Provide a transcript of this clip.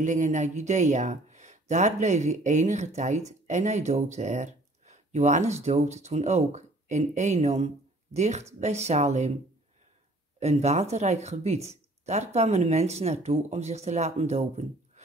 Naar Judea. Daar bleef hij enige tijd en hij doopte er. Johannes doopte toen ook in Enom, dicht bij Salim, een waterrijk gebied. Daar kwamen de mensen naartoe om zich te laten dopen.